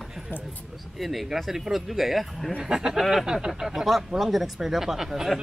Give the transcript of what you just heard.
Ini kerasa di perut juga ya. Bapak pulang jadi naik sepeda, Pak.